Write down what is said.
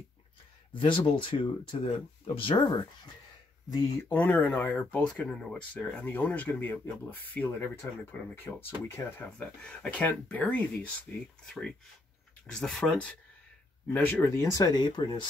visible to the observer, the owner and I are both going to know it's there, and the owner's going to be able to feel it every time they put on the kilt. So we can't have that. I can't bury these three because the front measure, or the inside apron is